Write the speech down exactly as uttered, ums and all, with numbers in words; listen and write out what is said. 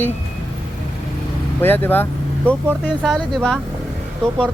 Kuya, di ba? two forty yung sali, di ba? two forty.